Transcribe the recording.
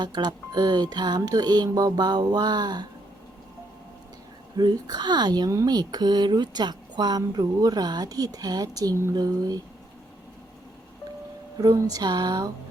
กลับเอ่ยถามตัวเองเบาๆว่า หรือข้ายังไม่เคยรู้จักความหรูหราที่แท้จริงเลย รุ่งเช้า